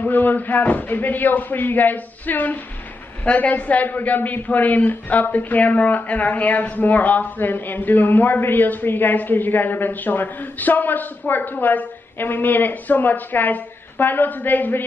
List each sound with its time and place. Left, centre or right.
0.0 s a man's voice: left